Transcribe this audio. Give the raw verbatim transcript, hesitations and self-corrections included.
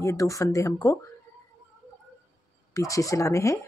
ये दो फंदे हमको पीछे से लाने हैं।